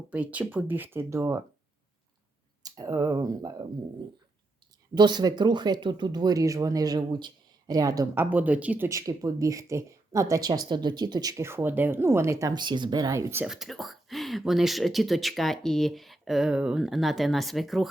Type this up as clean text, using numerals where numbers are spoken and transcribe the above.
Купити, чи побігти до свекрухи, тут у дворі ж вони живуть рядом, або до тіточки побігти. Ната часто до тіточки ходить, ну, вони там всі збираються втрьох. Вони ж тіточка і Натина свекруха.